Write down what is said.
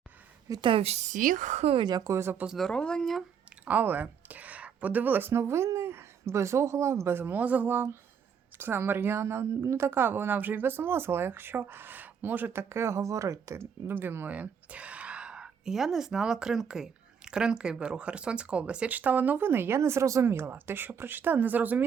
Вітаю всіх, дякую за поздоровлення. Але подивилась новини безугла, безмозгла. Це Мар'яна, ну така вона вже й безмозгла, якщо може таке говорити, любі мої. Я не знала Кринки. Кринки беру, Херсонська область. Я читала новини, я не зрозуміла. Те, що прочитала, не зрозуміла.